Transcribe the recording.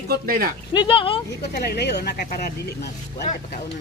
Ikot na na. Lida oh. Ikot sa layo-layo na kay para dili mag kuan kay pagkaunon.